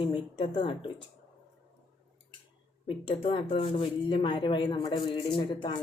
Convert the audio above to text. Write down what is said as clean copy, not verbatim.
മുറ്റത്ത് നട്ടു വെച്ചു. മുറ്റത്ത് നട്ടതുകൊണ്ട് വലിയ മരമായി നമ്മുടെ വീടിനൊരു.